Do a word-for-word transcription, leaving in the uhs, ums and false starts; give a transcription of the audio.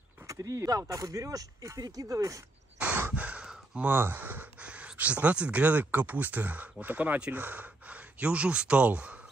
Три. Да, вот так вот берешь и перекидываешь. Ма, шестнадцать грядок капусты. Вот только начали. Я уже устал.